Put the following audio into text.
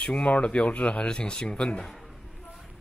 熊猫的标志还是挺兴奋的。